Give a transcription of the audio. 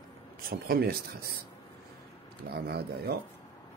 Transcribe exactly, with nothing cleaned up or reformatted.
Son premier stress العام هدايا.